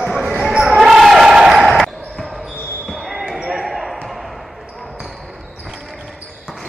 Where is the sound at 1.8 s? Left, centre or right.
Centre.